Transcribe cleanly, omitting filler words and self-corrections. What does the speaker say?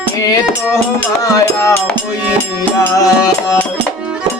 এ তো মায়া হইয়া।